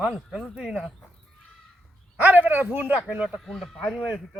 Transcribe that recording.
মানুষ টানুষ দিই না। আরে বেটা, ফোন রাখেন, ওটা কোনটা ভারী মারি।